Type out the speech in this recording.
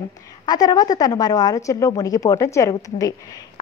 ఆ తర్వాత తను మరో ఆలోచనలో మునిగిపోవటం జరుగుతుంది.